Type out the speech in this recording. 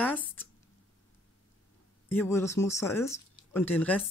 Lasst, hier wo das Muster ist, und den Rest.